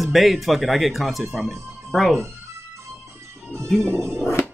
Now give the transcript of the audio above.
Bait, fuck it, I get content from it. Bro. Dude.